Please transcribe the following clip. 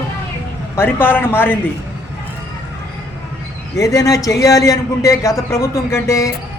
పరిపాలన మారింది. ఏదైనా చేయాలి అనుకుంటే గత ప్రభుత్వం కంటే.